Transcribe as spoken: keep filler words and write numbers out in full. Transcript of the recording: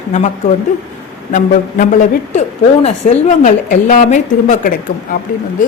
நமக்கு வந்து நம்ம நம்மளை விட்டு போன செல்வங்கள் எல்லாமே திரும்ப கிடைக்கும் அப்படின்னு வந்து.